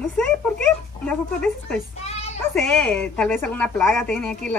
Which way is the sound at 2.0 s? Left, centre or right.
Centre.